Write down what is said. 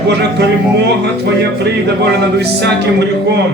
Боже, перемога Твоя прийде, Боже, над усяким гріхом.